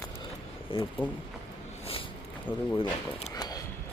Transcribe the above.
ഇപ്പം അത് പോയി നോക്കാം.